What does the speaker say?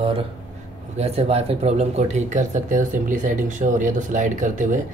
और कैसे wifi problem को ठीक कर सकते हैं, तो simply setting show हो रही है तो स्लाइड करते हुए।